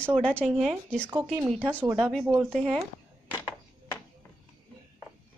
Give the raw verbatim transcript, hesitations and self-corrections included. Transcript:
Soda चाहिए, जिसको कि मीठा सोडा भी बोलते हैं।